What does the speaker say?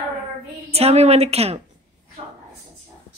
Tell me when to count. Come on, guys, let's go.